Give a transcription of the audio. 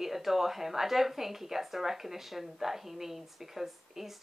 Adore him. I don't think he gets the recognition that he needs because he's